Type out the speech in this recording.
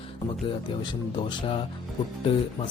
നമുക്ക് അത്യാവശ്യം ദോശ, പുട്ട്,